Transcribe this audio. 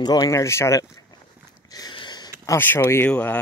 I'm going there to shut it. I'll show you.